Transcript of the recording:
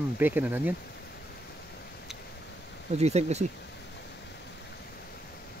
Bacon and onion. What do you think, Lissy?